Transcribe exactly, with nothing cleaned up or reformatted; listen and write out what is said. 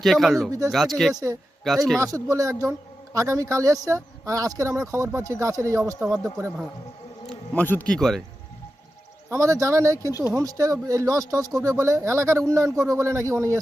কে কাটলো গাছ? বিদেশ থেকে কে এসে এই গাছ কে? মাসুদ বলে একজন আগামীকাল এসছে, আর আজকের আমরা খবর পাচ্ছি গাছের এই অবস্থা অর্ধেক করে ভাঙা। মাসুদ কি করে? আমাদের জানা নেই, কিন্তু হোমস্টে এই লজ টজ করবে বলে, এলাকার উন্নয়ন করবে বলে নাকি উনি।